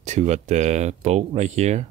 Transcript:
To the bolt right here.